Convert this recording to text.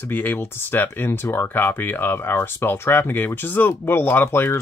To be able to step into our copy of our Spell Trap Negate, which is what a lot of players